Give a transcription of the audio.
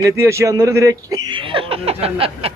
Cenneti yaşayanları direkt.